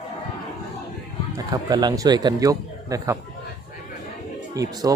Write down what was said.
นะครับกำลังช่วยกันยกนะครับ หีบศพ